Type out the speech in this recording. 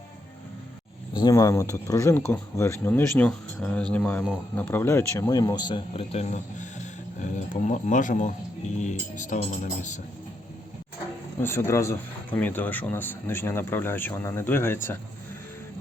Знімаємо тут пружинку, верхню, нижню, знімаємо направляючі, миємо все ретельно, мажемо і ставимо на місце. Ось одразу помітили, що у нас нижня направляюча, вона не двигається.